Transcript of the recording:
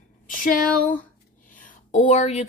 shell, or you